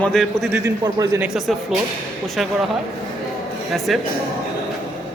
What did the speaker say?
আমাদের প্রতি 2 দিন পর পর যে নেক্সাসের ফ্লোর পরিষ্কার করা হয় ম্যাসের।